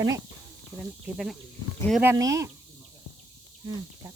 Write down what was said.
แบบนี้ถือแบบนี้ถือแบบนี้ ถือแบบนี้ จับ